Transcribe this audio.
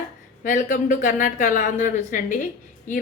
Welcome to కర్ణాటకలో ఆంధ్ర రుచులండి. ఈ